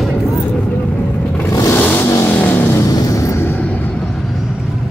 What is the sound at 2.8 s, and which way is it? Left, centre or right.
Music, left.